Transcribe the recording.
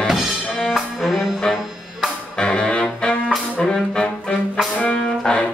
(no speech)